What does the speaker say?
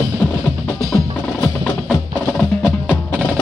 (no speech)